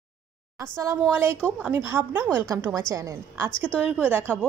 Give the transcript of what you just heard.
আসসালামু আলাইকুম, আমি Bhabna, welcome to my channel. আজকে তৈরি করে দেখাবো।